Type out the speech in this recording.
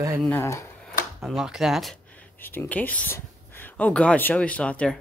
Go ahead and unlock that, just in case. Oh god, Shelby's still out there.